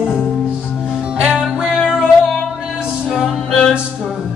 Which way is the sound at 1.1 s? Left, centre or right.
Centre.